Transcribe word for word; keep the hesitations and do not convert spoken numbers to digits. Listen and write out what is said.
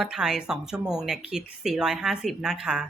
ไทย สอง ชั่วโมงเนี่ยคิด สี่ร้อยห้าสิบ นะคะ